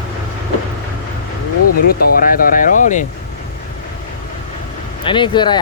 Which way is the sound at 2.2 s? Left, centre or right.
Left.